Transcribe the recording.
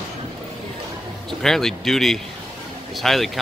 So apparently Doody is highly